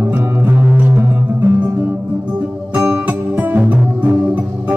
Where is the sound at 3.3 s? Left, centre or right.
Right.